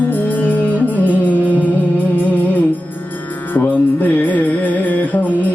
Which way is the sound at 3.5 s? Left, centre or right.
Left.